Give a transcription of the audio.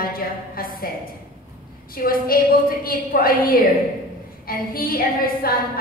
Elijah has said. She was able to eat for a year, and he and her son